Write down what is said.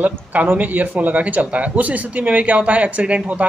कानों में ईयरफोन लगा के चलता है। उस स्थिति में भी क्या होता है, एक्सीडेंट होता।